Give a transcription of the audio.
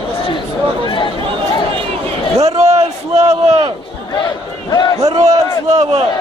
Героям слава! Героям слава!